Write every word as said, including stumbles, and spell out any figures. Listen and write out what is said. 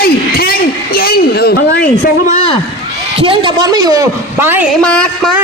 แทงยิงเออเอาไงส่งเข้ามาเคียงจับบอลไม่อยู่ ไปไอ้มาร์คมา